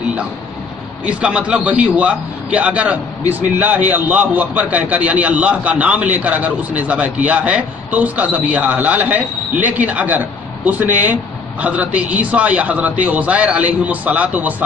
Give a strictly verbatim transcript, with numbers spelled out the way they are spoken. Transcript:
इसका मतलब वही हुआ कि अगर बिस्मिल्लाह अल्लाहु अकबर कहकर, यानी अल्लाह का नाम लेकर अगर उसने ज़बह किया है तो उसका ज़बीहा हलाल है। लेकिन अगर उसने हज़रत ईसा या हज़रत उज़ैर अलैहिस्सलाम।